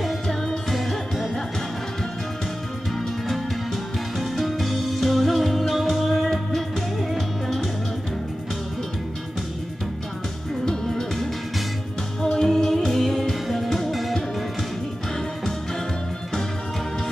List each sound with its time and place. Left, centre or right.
0.0 s music: centre
4.2 s music: centre
10.6 s music: centre